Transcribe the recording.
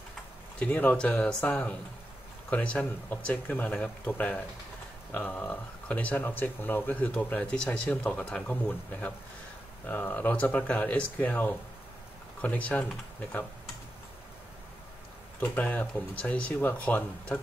ทีนี้เราจะสร้าง connection object ขึ้นมานะครับ ตัวแปร connection object ของเราก็คือตัวแปรที่ใช้เชื่อมต่อกับฐานข้อมูลนะครับเราจะประกาศ SQL connection นะครับ ตัวแปรผมใช้ชื่อว่า con เท่า